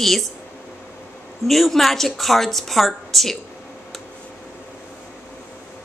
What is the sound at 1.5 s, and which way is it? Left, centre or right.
A woman's voice, centre.